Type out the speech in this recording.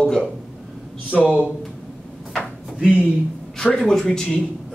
Go. So the trick in which we teach,